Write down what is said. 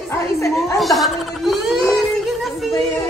Ay, ang dami nito. Yes, sige na, sis.